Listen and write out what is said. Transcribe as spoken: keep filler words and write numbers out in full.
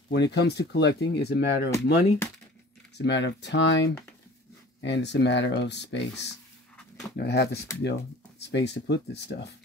When it comes to collecting, it's a matter of money, it's a matter of time, and it's a matter of space. You know, I have the you know, space to put this stuff.